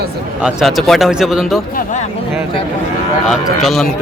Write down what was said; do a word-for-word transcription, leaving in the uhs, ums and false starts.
আচ্ছা আচ্ছা, কয়টা হয়েছে পর্যন্ত? হ্যাঁ, আচ্ছা, চললাম।